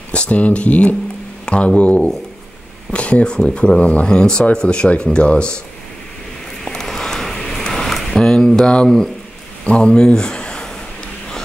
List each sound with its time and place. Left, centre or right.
0.1 s speech: left
1.4 s a sound: left
2.9 s speech: left
6.6 s a sound: centre
8.8 s speech: centre
9.7 s speech: centre